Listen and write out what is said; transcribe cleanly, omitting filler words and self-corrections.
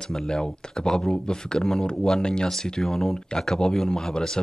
መለያው፣ ተከባብሮ በፍቅር መኖር ዋነኛ እሴቱ የሆነውን የአካባቢውን ማህበረሰብ።